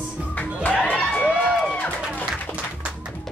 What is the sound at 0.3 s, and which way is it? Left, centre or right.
Music, left.